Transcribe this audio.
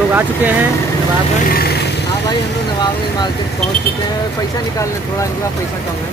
लोग आ चुके हैं नवाबगंज। हाँ भाई, हम लोग नवाबगंज मार्केट पहुँच चुके हैं। पैसा निकालने, थोड़ा इनका पैसा कम है।